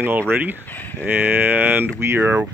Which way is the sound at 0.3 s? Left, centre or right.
Right.